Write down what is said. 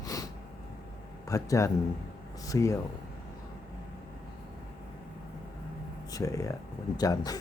พระจันทร์เสี้ยว เฉยอะวันจันทร์